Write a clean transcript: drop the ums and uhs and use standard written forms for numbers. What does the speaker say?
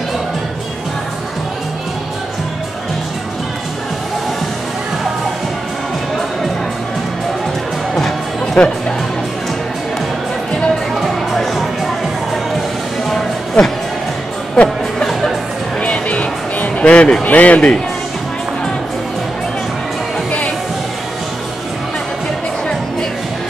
Mandy, Mandy, Mandy, Mandy. Okay. Come on, let's get a picture. Hey.